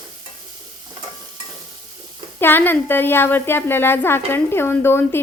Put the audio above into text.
त्यानंतर यावरती आपल्याला झाकण ठेवून 2-3